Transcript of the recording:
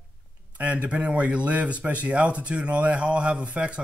And depending on where you live, especially altitude and all that, all have effects.